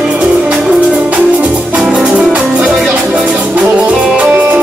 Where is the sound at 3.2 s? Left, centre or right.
Right.